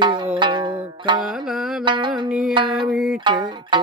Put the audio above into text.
を体に浴びて。